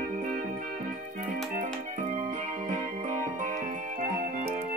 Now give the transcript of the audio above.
(no speech)